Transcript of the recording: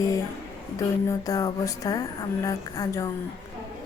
দৈন্যতা অবস্থা আমলাক আজং।